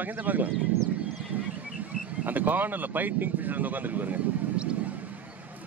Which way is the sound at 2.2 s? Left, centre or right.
Right.